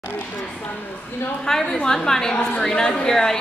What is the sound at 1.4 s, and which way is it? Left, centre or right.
A woman's voice, centre.